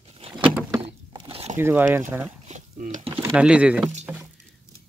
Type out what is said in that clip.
ఇది వాయుయంత్రణ నల్లిది ఇది.